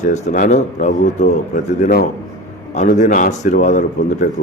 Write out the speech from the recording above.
చేస్తున్నాను. ప్రభుతో ప్రతిదినం అనుదిన ఆశీర్వాదాలు పొందుటకు.